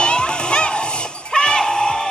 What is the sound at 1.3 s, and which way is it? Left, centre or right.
Music, left.